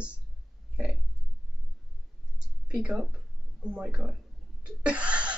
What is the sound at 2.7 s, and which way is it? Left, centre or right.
Speech, centre.